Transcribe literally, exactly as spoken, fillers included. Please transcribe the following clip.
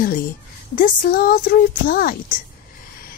The sloth replied.